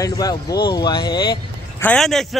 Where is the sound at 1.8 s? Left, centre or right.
Centre.